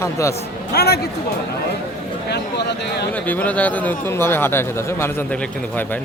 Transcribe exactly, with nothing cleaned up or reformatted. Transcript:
শান্ত আছে। না না, কিছু বলে না। এগুলো বিভিন্ন জায়গাতে নতুনভাবে হাঁটা আসে দর্শক, মানুষজন দেখলে কিন্তু ভয় পায়।